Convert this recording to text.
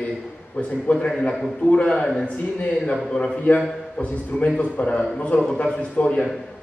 Pues encuentran en la cultura, en el cine, en la fotografía, pues instrumentos para no solo contar su historia,